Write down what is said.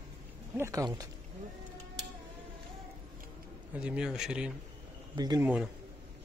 مليح 40. هذه 120 بالقلمونة.